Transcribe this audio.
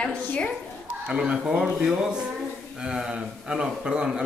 Out here? A lo mejor Dios, ah, no, perdón, a